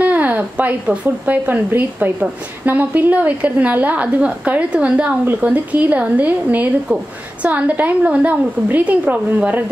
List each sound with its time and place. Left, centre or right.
0.0 s a woman's voice: right